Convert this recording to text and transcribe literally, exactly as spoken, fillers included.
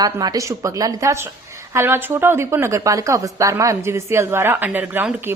માટે શું પગલાં લીધા છે? હાલમાં છોટાઉદેપુર નગરપાલિકા વિસ્તારમાં એમજીવીસીએલ દ્વારા અંડરગ્રાઉન્ડ.